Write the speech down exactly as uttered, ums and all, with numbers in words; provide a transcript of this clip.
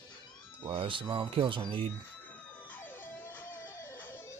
Well, that's the amount of kills I need.